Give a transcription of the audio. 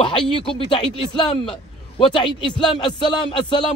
أحييكم بتحية الإسلام، وتحية الإسلام السلام، السلام.